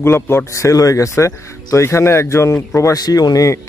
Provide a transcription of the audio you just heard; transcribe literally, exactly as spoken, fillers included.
Plot sell হয়ে গেছে। তো এখানে একজন প্রবাসী, উনি।